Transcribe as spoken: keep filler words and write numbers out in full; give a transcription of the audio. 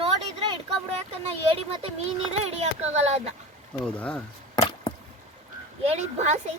ನೋಡಿದ್ರೆ ಹಿಡ್ಕೊಬಿಡು, ಯಾಕಂದ್ರೆ ಏಡಿ ಮತ್ತೆ ಮೀನಿದ್ರೆ ಹಿಡಿಯಕ್ಕಾಗಲ್ಲ ಅದನ್ನ. ಹೌದಾ? ಏಡಿ ಭಾಷೆ.